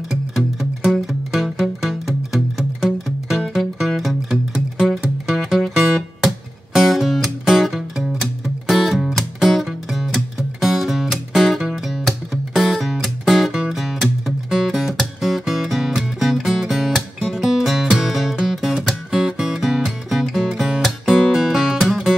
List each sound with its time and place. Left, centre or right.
1.0 s music: centre